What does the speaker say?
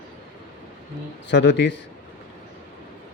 37.